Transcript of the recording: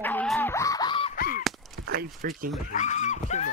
I freaking hate you. Come on.